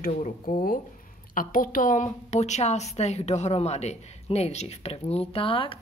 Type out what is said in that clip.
Ruku a potom po částech dohromady. Nejdřív první takt.